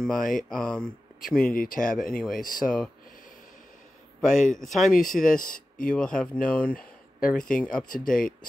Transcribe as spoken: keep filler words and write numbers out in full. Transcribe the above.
My um, community tab anyway. So by the time you see this, you will have known everything up to date.